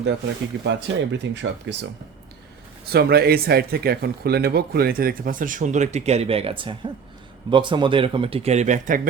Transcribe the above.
আপনারা কী কী পাচ্ছেন, এভরিথিং সব কিছু। সো আমরা এই সাইড থেকে এখন খুলে নেব। খুলে নিতে দেখতে পাচ্ছেন সুন্দর একটি ক্যারি ব্যাগ আছে। হ্যাঁ, বক্সের মধ্যে এরকম একটি ক্যারি ব্যাগ থাকবে।